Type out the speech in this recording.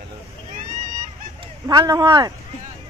ভাল নহয়।